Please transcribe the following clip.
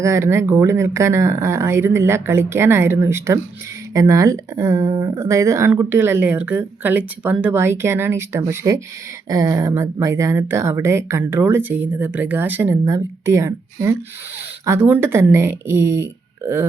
കലാകാരന് goalie നിൽക്കാൻ ആയിരുന്നില്ല, കളിക്കാനായിരുന്നു ഇഷ്ടം. എന്നാൽ അതായത് ആൺകുട്ടികളല്ലേ, അവർക്ക് കളിച്ച് പന്ത് പായിക്കാനാണ് ഇഷ്ടം. പക്ഷേ മൈതാനത്ത് അവിടെ കൺട്രോൾ ചെയ്യുന്നത് പ്രകാശൻ എന്ന വ്യക്തിയാണ്. അതുകൊണ്ട് തന്നെ ഈ.